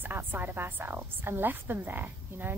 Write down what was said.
outside of ourselves and left them there, you know.